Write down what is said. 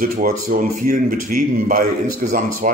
Situation vielen Betrieben bei insgesamt